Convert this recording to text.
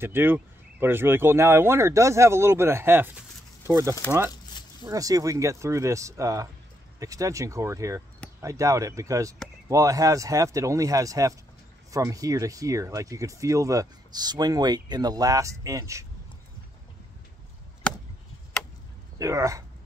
To do, but it's really cool. Now I wonder, it does have a little bit of heft toward the front. We're gonna see if we can get through this extension cord here. I doubt it, because while it has heft, it only has heft from here to here. Like you could feel the swing weight in the last inch. Ugh.